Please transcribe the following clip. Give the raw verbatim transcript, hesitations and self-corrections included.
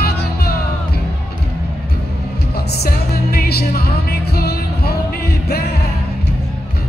A seven nation army couldn't hold me back.